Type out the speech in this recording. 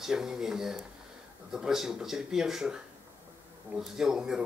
Тем не менее, допросил потерпевших, вот, сделал меру.